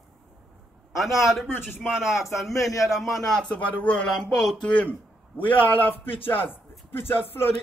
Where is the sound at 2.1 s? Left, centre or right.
Left.